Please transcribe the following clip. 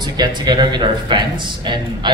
To get together with our fans, and I